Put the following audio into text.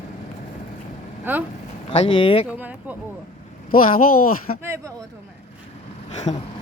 เอ้า ใครอีก โทรมาแล้วพ่อโอ โทรหาพ่อโอ ไม่พ่อโอโทรมา